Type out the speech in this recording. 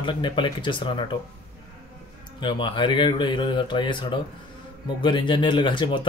నెప్పలు ఎక్కిచ్చేస్తారు అన్నట్టు. మా హరిగారు కూడా ఈరోజు ట్రై చేస్తున్నాడు. ముగ్గురు ఇంజనీర్లు కలిసి మొత్తం.